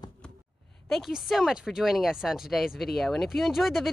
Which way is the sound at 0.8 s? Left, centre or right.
Centre.